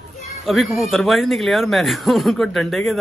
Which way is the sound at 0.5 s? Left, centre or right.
Centre.